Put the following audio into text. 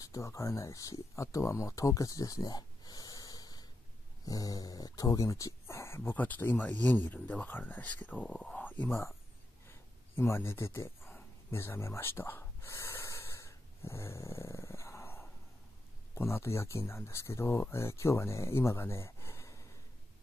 ちょっとわからないし、あとはもう凍結ですね。峠道。僕はちょっと今家にいるんでわからないですけど、今寝てて目覚めました。この後夜勤なんですけど、今日はね、今がね、